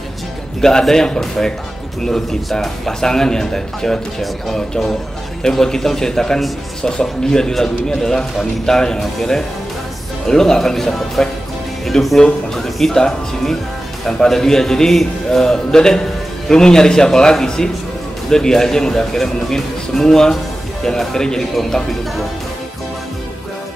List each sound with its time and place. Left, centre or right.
0.6 s speech: centre
5.4 s speech: centre